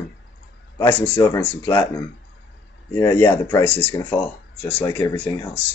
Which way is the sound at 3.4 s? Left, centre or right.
Centre.